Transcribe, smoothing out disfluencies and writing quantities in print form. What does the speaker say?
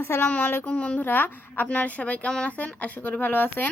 আসসালামু আলাইকুম বন্ধুরা, আপনারা সবাই কেমন আছেন? আশা করি ভালো আছেন।